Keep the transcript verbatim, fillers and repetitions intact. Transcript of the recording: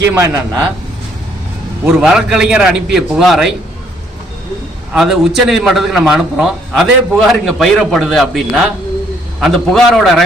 முக்கியமாக என்னன்னா, ஒரு வழக்கறிஞர் அனுப்பிய புகாரை அதை உச்சநீதிமன்றத்துக்கு நம்ம அனுப்புகிறோம். அதே புகார் இங்கே பகிரப்படுது அப்படின்னா அந்த புகாரோட.